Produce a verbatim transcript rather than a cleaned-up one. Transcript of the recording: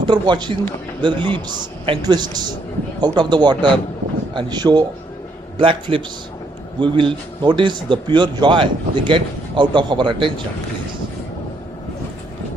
After watching their leaps and twists out of the water and show black flips, we will notice the pure joy they get out of our attention, please.